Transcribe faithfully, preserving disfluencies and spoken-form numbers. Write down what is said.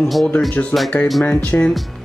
Holder, just like I mentioned.